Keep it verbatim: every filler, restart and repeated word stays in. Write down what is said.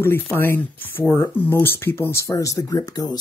Totally fine for most people as far as the grip goes.